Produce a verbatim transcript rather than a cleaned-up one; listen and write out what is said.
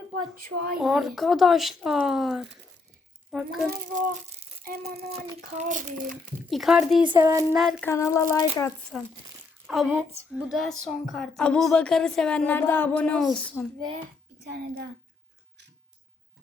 Batshuayi. Arkadaşlar. Bakın. Mauro Emanuel Icardi. Icardi'yi sevenler kanala like atsın. Abu Evet, bu da son kartımız. Abu Bakar'ı sevenler de abone Robertos olsun. Ve bir tane daha.